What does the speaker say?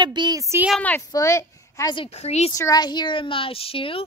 See how my foot has a crease right here in my shoe?